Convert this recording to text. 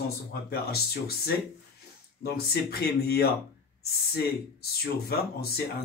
Moins PH sur C. Donc C prime هي C sur 20 en C1.